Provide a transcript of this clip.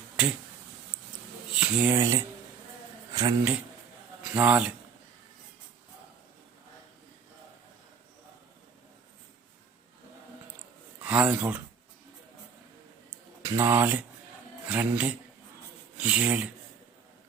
8 7 2 4. All board 4 2 7.